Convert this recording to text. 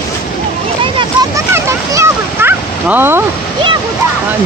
이제 깜짝깜짝 뛰어볼까? 어? 뛰어보자.